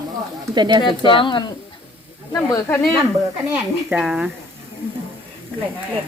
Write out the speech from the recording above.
มีแต่แนวแซ่บ 82อันน้ำเบอร์คะแนน น้ำเบอร์คะแนน ๆจ้า เลข